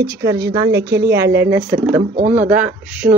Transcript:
Çıkarıcıdan lekeli yerlerine sıktım. Onunla da şunu.